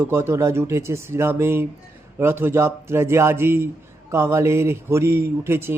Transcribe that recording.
কত না জুটেছে শ্রীধামে। রথযাত্রা যে আজি কাঙালের হরি উঠেছে।